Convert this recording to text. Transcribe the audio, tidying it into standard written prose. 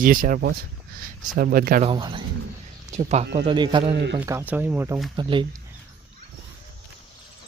ચાર પાંચ શરબત કાઢવા માટે. જો પાકો તો દેખાતો નહીં, પણ કાચો મોટો મોટો લઈ.